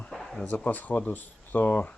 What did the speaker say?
Запас ходу 100.